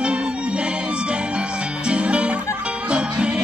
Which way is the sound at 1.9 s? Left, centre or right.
Right.